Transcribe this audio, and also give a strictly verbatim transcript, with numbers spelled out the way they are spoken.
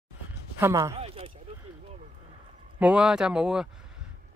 係嘛？唉，就係成日都見唔到個路。冇啊，就冇啊。